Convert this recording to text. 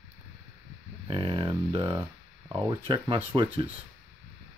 And I always check my switches.